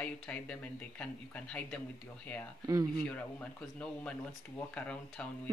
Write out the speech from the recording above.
You tie them and you can hide them with your hair if you're a woman, because no woman wants to walk around town with.